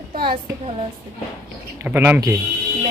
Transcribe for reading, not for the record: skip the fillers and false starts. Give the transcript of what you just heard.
তো আছে, ভালো আছে। আপনার নাম কি?